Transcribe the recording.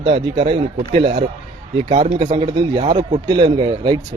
ಅಧಿಕಾರ ಇವನು ಕೊಟ್ಟಿಲ್ಲ ಯಾರು. ಈ ಕಾರ್ಮಿಕ ಸಂಘಟನೆ ಯಾರು ಕೊಟ್ಟಿಲ್ಲ ಇವನಿಗೆ ರೈಟ್ಸ್.